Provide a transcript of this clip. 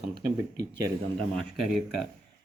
సంతకం పెట్టి ఇచ్చారు. ఇదంతా మాస్టర్ గారి యొక్క.